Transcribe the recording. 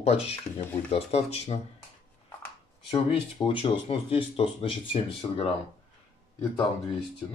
Пачечки мне будет достаточно. Все вместе получилось, ну здесь 100, значит 70 грамм и там 200.